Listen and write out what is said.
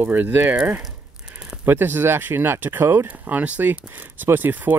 Over there. But this is actually not to code, honestly. It's supposed to be 40.